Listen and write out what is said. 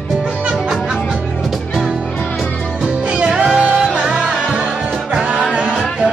You're my brown-eyed girl.